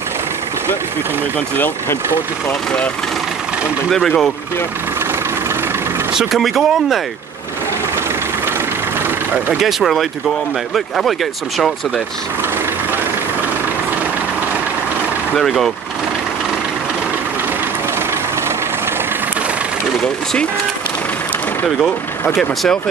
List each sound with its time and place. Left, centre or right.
6.1 s speech: centre
9.6 s speech: centre
15.3 s speech: centre
22.4 s speech: centre